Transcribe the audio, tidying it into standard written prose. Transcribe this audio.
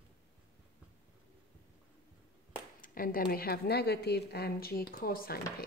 And then we have negative mg cosine theta.